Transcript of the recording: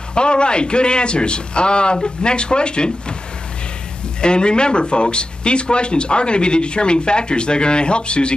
All right, good answers. Next question. And remember, folks, these questions are going to be the determining factors that are going to help Susie.